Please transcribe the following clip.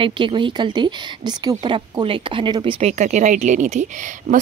Type की एक vehicle थी जिसके ऊपर आपको लाइक 100 रुपीज़ पे करके राइड लेनी थी।